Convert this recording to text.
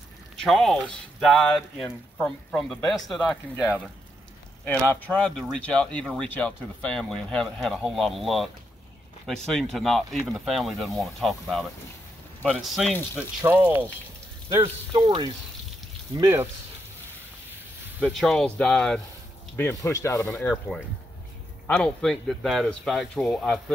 Charles died from the best that I can gather, and I've tried to reach out, even reach out to the family, and haven't had a whole lot of luck. They seem to not, even the family doesn't want to talk about it. But it seems that Charles, there's stories, myths, that Charles died being pushed out of an airplane. I don't think that that is factual. I